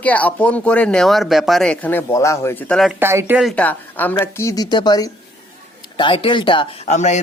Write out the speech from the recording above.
আপন করে নেওয়ার ব্যাপারে এখানে বলা হয়েছে। তাহলে টাইটেলটা আমরা কি দিতে পারি? টাইটেলটা আমরা।